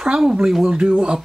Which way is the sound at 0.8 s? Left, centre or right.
Right.